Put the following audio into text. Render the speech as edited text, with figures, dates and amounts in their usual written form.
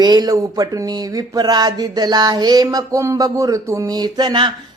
वेल उपटुनी विप्रा दिदला हेम कुंभ गुरु तुम्हीच ना.